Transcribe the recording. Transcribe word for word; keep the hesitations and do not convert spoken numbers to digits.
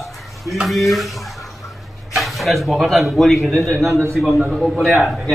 Guys, भर्खर त हामी गोली खेल्दै नि त होइन, अन्त शिवम दादा को बोलाइहाल्छ क्या।